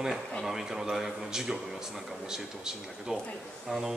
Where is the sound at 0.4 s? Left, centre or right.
Centre.